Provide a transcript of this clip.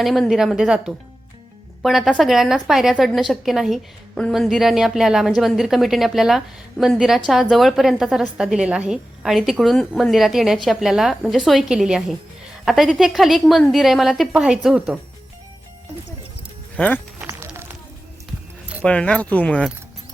मंदिरामध्ये जातो. पण आता सगळ्यांनाच पायऱ्या चढणं शक्य नाही, म्हणून मंदिराने आपल्याला म्हणजे मंदिर कमिटीने आपल्याला मंदिराच्या जवळपर्यंतचा रस्ता दिलेला आहे आणि तिकडून मंदिरात येण्याची आपल्याला म्हणजे सोय केलेली आहे. आता तिथे खाली एक मंदिर आहे, मला ते पाहायचं होतं. हा, पळणार तू मग.